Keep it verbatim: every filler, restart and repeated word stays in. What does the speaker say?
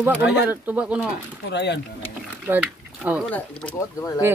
Tuba ko no, tuba ko no. Ryan. Brad. Oh. Wala, di ba?